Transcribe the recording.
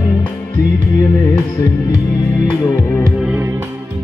Sí tiene sentido.